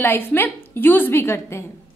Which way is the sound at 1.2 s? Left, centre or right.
Left.